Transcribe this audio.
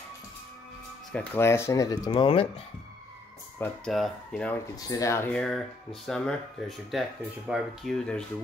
It's got glass in it at the moment. But, you know, you can sit out here in the summer. There's your deck, there's your barbecue, there's the